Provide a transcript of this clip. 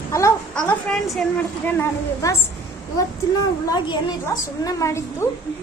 Hello hello friends, ಏನು ಮಾಡ್ತೀರಾ? ನಾನು ವಿಭಾಸ್. ಇವತ್ತಿನ ವ್ಲಾಗ್ ಏನಿಲ್ಲ, ಸುಮ್ಮನೆ ಮಾಡಿದ್ದು.